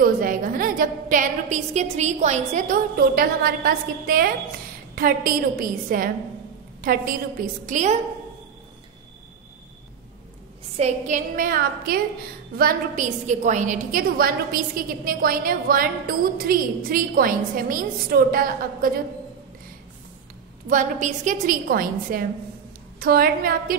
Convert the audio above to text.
हो जाएगा, है ना। जब 10 रुपीज़ के 3 कॉइन्स है तो टोटल हमारे पास कितने हैं, 30 रुपीज़ हैं, 30 rupees. Clear. Second में आपके 1 रुपीज़ के कॉइन है, ठीक है। तो 1 रुपीज़ के कितने कॉइन है, 1 2 3, 3 कॉइन्स है। मीन्स टोटल आपका जो 1 रुपीज़ के 3 कॉइन्स हैं। थर्ड में आपके